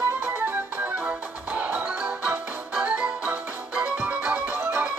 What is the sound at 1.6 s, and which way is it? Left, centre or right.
Music, centre.